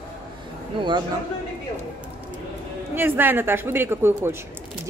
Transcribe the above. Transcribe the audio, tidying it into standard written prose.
Ну ладно. Не знаю, Наташ, выбери какую хочешь.